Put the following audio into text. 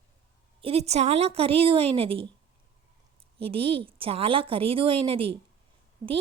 ఇది చాలా ఖరీదు అయినది. ఇది చాలా ఖరీదు అయినది.